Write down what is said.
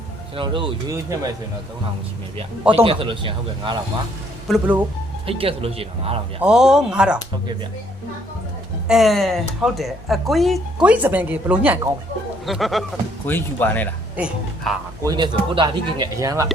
ကျွန်တော်တို့ရိုးရိုးညှပ်မယ်ဆိုရင်တော့3000ရှိမယ်ဗျ။ အော် ဖိတ်ကတ်ဆိုလို့ရှိရင်ဟုတ်ကဲ့9000ပါ။ ဘလို့ဘလို့ ဖိတ်ကတ်ဆိုလို့ရှိရင်တော့9000ဗျ။ ဩ9000။ ဟုတ်ကဲ့ဗျ။ အဲဟုတ်တယ်အကိုကြီးကိုကြီးဆံပင်ကြီးဘလို့ညှပ်ကောင်းမယ်။ ကိုကြီးယူပါနဲ့လား။ အေး။ ဟာကိုကြီးနဲ့ဆိုကိုတာတိကငယ်အရန်လာ။